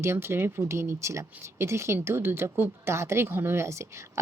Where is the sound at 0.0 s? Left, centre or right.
Right.